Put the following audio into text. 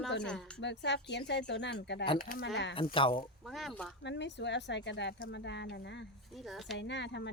ตัวนี้เบิกทราบเขียนใส่ตัวนั่นกระดาษธรรมดา อันเก่า บ่งามบ่ มันไม่สวยเอาใส่กระดาษธรรมดาน่ะนะ นี่เหรอ ใส่หน้าธรรม